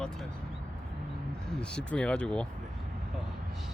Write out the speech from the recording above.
같아요. 집중해가지고. 아.